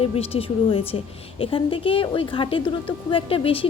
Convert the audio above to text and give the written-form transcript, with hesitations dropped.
বৃষ্টি শুরু হয়েছে। এখান থেকে ওই ঘাটের দূরত্ব খুব একটা বেশি।